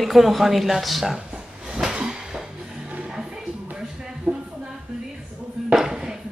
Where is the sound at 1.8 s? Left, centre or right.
Centre.